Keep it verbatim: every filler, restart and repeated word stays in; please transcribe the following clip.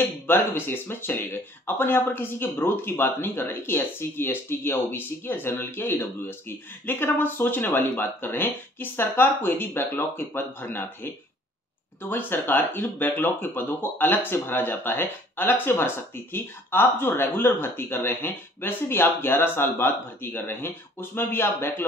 एक वर्ग विशेष में चले गए। अपन यहाँ पर किसी के विरोध की बात नहीं कर रहे कि एससी की, एसटी की या ओबीसी की या जनरल की या ईडब्ल्यूएस की, लेकिन अपन सोचने वाली बात कर रहे हैं कि सरकार को यदि बैकलॉग के पद भरना थे तो वही सरकार इन बैकलॉग के पदों को अलग से भरा जाता है, अलग से भर सकती थी। आप जो रेगुलर भर्ती कर रहे हैं, वैसे भी आप ग्यारह साल बाद भर्ती कर रहे हैं, उसमें भी आप बैकलॉग।